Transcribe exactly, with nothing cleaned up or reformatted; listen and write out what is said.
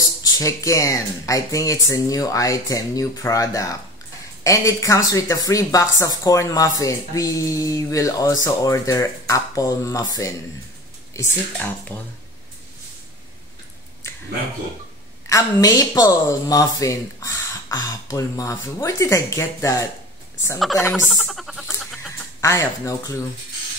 Chicken. I think it's a new item, new product. And it comes with a free box of corn muffin. We will also order apple muffin. Is it apple? Maple. A maple muffin. Apple muffin. Where did I get that? Sometimes I have no clue.